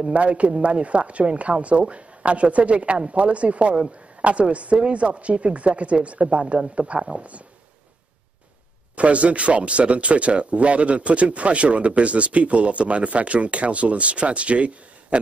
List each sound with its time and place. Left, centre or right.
0.0 s speech: right
8.9 s speech: right